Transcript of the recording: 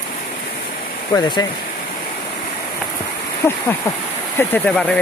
Puede ser. Este te va a reventar.